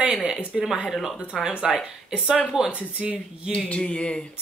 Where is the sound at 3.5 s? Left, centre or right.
Left.